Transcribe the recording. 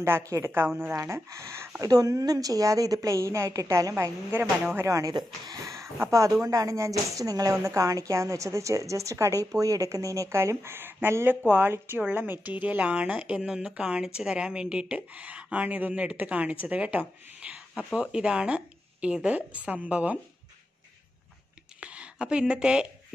ഉണ്ടാക്കിയെടുക്കാവുന്നതാണ്. ഇതൊന്നും ചെയ്യാതെ ഇത് പ്ലെയിനായിട്ടിട്ടാലും ഭയങ്കര മനോഹരമാണിത്. അപ്പോൾ അതുകൊണ്ടാണ് ഞാൻ ജസ്റ്റ് നിങ്ങളെ ഒന്ന് കാണിക്കാമെന്ന് വെച്ചത്. ജസ്റ്റ് കടയിൽ പോയി എടുക്കുന്നതിനേക്കാളും നല്ല ക്വാളിറ്റിയുള്ള മെറ്റീരിയലാണ് എന്നൊന്ന് കാണിച്ചു തരാൻ വേണ്ടിയിട്ട് ആണ് ഇതൊന്ന് എടുത്ത് കാണിച്ചത് കേട്ടോ. അപ്പോൾ ഇതാണ് ഇത് സംഭവം. അപ്പോൾ ഇന്നത്തെ